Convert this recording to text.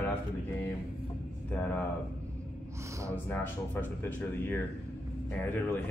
After the game that I was National Freshman Pitcher of the Year, and I didn't really hit.